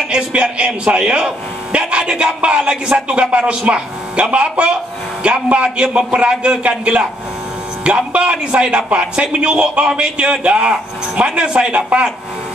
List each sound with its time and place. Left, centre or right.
0.1 s a man's voice: right